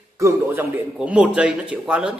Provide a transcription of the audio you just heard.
Cường độ dòng điện của một dây nó chịu quá lớn.